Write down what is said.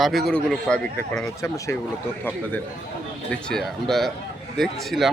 গাভী গরুগুলো প্রায় বিক্রয় করা হচ্ছে, আমরা সেইগুলো তথ্য আপনাদের দিচ্ছি। আমরা দেখছিলাম।